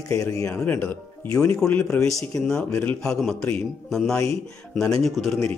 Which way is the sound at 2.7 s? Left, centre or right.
Left.